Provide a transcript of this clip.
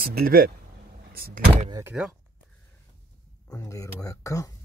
تسد الباب، تسد الباب هكذا، ونديرو هكا.